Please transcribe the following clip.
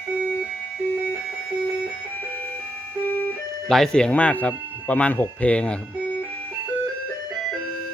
หลายเสียงมากครับ ประมาณ6เพลงอะครับ